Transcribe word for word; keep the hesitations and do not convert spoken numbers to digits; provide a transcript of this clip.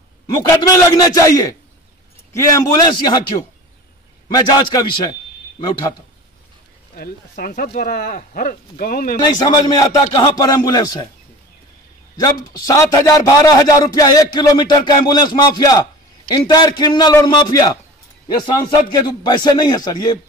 मुकदमे लगने चाहिए कि ये एम्बुलेंस यहां क्यों। मैं जांच का विषय मैं उठाता हूं। सांसद द्वारा हर गांव में नहीं समझ में आता कहां पर एम्बुलेंस है। जब सात हजार बारह हजार रुपया एक किलोमीटर का ambulance mafia, entire criminal और माफिया, ये सांसद के पैसे नहीं है सर, ये।